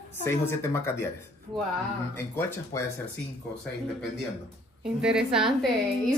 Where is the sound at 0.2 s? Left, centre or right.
Centre.